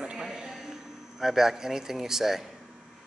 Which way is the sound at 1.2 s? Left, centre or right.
Centre.